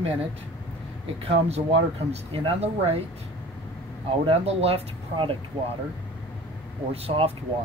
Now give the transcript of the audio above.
Minute. The water comes in on the right, out on the left, product water or soft water.